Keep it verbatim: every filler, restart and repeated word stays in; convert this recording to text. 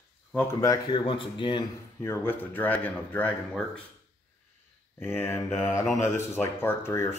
Welcome back here once again. You're with the Dragon of Dragonworks. And uh, I don't know, this is like part three or